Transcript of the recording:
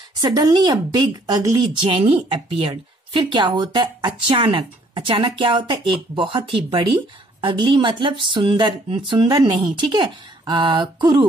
Suddenly a big ugly genie appeared. फिर क्या होता है, अचानक, अचानक क्या होता है, एक बहुत ही बड़ी, अगली मतलब सुंदर, सुंदर नहीं, ठीक है, कुरूप।